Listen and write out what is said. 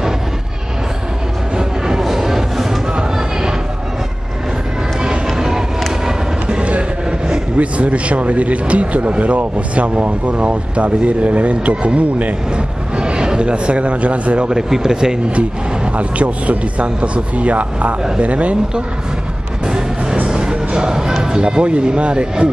Di questo non riusciamo a vedere il titolo, però possiamo ancora una volta vedere l'elemento comune della stragrande maggioranza delle opere qui presenti al chiostro di Santa Sofia a Benevento. La voglia di mare.